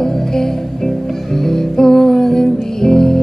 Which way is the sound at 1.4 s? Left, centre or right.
Centre.